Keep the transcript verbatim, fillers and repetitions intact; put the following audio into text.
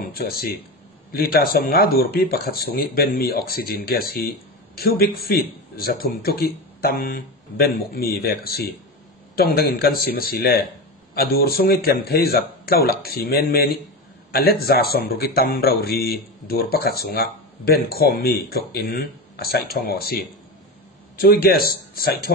Cu a si. Liter sawmnga durpi pakhat sung i benmi oxygen gas hi cubic feet zathum tluk i tam ben mukmi vek a si. Tong dang in kan sim a si le a dur sung i tlem thei zat tlolak thli men men i a let za sawm ruk i tam rori dur pakhat sungah ben khawmmi tluk in a saih ṭhawng aw a si. Cui gas saih.